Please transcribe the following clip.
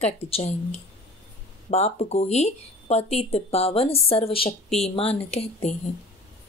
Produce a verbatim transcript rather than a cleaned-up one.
Cut जाएंगे। बाप को ही पतित पावन सर्वशक्तिमान कहते हैं।